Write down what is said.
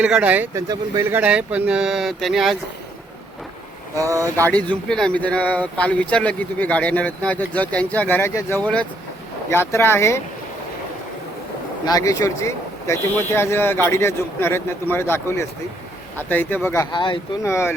बैलगाडा आहे, त्यांचा पण बैलगाडा आहे, पण त्याने आज गाडी जुंपली नाही. मी त्यांना काल विचारलं की तुम्ही गाडी येणार आहेत ना, तर त्यांच्या घराच्या जवळच यात्रा आहे नागेश्वरची, त्याच्यामुळे ते आज गाडीने झुंपणार आहेत ना, तुम्हाला दाखवली असती. आता इथे बघा, हा इथून.